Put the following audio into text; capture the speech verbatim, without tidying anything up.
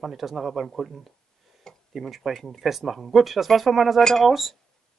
Kann ich das nachher beim Kunden dementsprechend festmachen. Gut, das war's von meiner Seite aus.